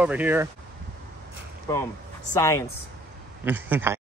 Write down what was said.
Over here. Boom. Science.